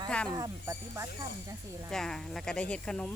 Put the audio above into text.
ธรรม ปฏิบัติธรรมจังซี่ล่ะ จ้าแล้วก็ได้เฮ็ดขนม